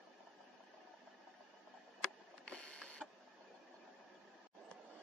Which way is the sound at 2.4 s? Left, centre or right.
Centre.